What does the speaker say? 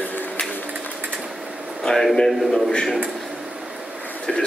I amend the motion to